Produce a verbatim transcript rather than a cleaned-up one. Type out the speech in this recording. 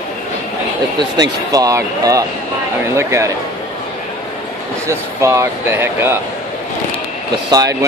If this thing's fogged up. I mean, look at it. It's just fogged the heck up. The side window.